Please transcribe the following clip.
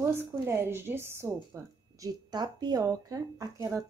2 colheres de sopa de tapioca, aquela